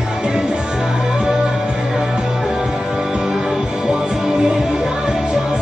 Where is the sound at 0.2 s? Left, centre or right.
Centre.